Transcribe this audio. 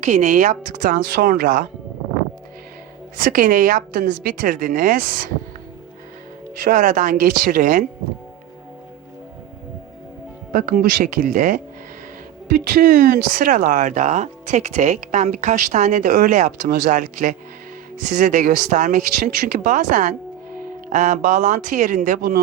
Sık iğneyi yaptıktan sonra sık iğneyi yaptınız, bitirdiniz. Şu aradan geçirin. Bakın bu şekilde. Bütün sıralarda tek tek, ben birkaç tane de öyle yaptım özellikle size de göstermek için. Çünkü bazen bağlantı yerinde bunu